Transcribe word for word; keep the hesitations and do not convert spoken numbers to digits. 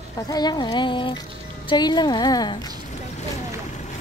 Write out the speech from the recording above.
Có thấy rằng này chơi lăng à.